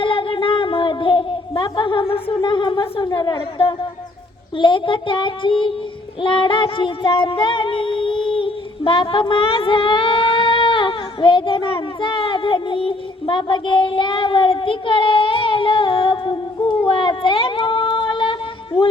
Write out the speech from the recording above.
लग्नामध्ये बाप हमसून हमसून रडत, लेक त्याची लाडाची चांदणी, बाप माझा वेदनांचा धनी, बाप गेल्यावरती कळेल कुंकुवाचे मोल.